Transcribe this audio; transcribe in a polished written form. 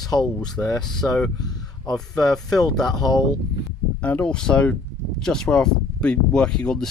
Holes there, so I've filled that hole, and also just where I've been working on the